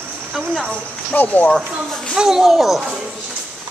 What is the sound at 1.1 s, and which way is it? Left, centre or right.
Speech, left.